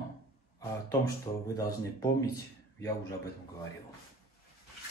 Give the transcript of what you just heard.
О том, что вы должны помнить, я уже об этом говорил.